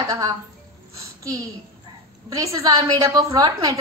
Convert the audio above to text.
कहा कि braces are made up of rot metal.